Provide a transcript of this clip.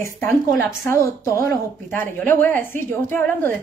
Están colapsados todos los hospitales. Yo le voy a decir, yo estoy hablando de